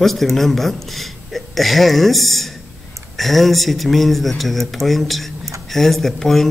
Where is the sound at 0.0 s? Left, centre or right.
Centre.